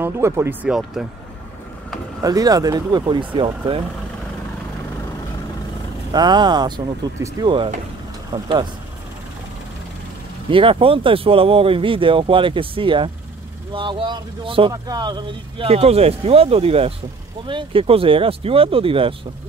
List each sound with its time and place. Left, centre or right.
0.0 s speech: centre
2.2 s speech: centre
6.1 s speech: centre
10.5 s speech: right